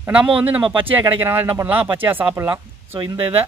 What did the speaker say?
நம்ம வந்து நம்ம பச்சையாக கிடைக்கிறனால என்ன பண்ணலாம், பச்சையாக சாப்பிட்லாம். ஸோ இந்த இதை.